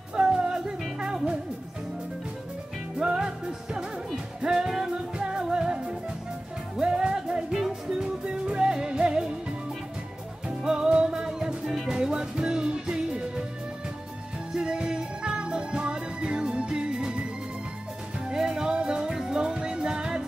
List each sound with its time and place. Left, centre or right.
0.1 s music: centre
3.0 s music: centre
10.6 s music: centre
14.5 s music: centre